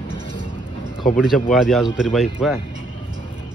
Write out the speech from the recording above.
खोपड़ी छपवा दिया आज तेरी बाइक पे।